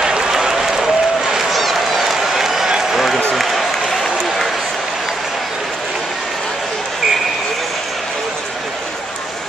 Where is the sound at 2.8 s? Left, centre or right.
Centre.